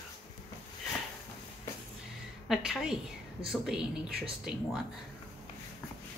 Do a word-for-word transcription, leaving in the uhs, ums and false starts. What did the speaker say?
Okay, this will be an interesting one.